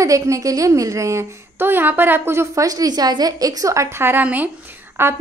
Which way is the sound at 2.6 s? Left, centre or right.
Right.